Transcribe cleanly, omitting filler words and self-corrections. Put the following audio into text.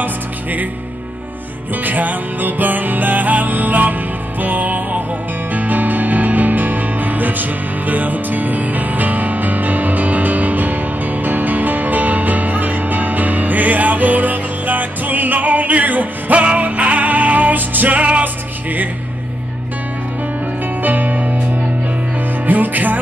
A kid. Your candle burned that long before legend ever did. Yeah, I would have liked to know you. Oh, I was just a kid. Your candle.